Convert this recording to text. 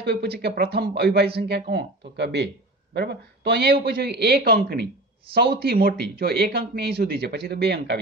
કોઈ પૂછે કે પ્રથમ અવિભાજ્ય સંખ્યા કોણ, તો કે 2, બરાબર. તો અહીંયા એવું પૂછ્યું કે એક અંકની સૌથી મોટી, જો એક અંકની અહીં સુધી છે, પછી તો બે અંક આવી.